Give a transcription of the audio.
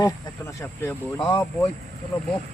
Ekkana sep লইয়া বই। হ্যাঁ, বই, চলো বউ।